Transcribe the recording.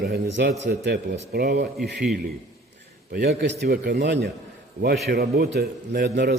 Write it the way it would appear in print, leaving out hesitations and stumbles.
Організація "Тепла справа" і філії. По якості виконання ваші роботи неодноразово.